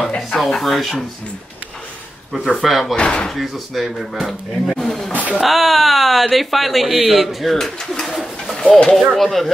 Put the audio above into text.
Celebrations and with their families. In Jesus' name, amen. Amen. Ah, they finally eat. Here? Oh, hold one that.